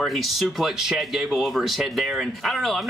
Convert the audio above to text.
Where he suplexed Chad Gable over his head there, and I don't know, I'm